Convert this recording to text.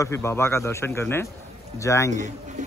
और फिर बाबा का दर्शन करने जाएंगे।